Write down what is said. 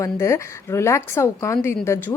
வந்து ரிலாக்ஸாக உட்காந்து இந்த ஜூஸ்.